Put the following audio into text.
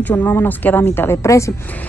Uno nos queda a mitad de precio.